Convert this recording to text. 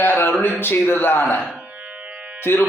அருளிச் செய்ததான திரு.